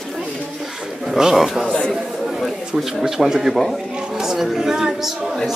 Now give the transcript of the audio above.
Oh. So which ones have you bought?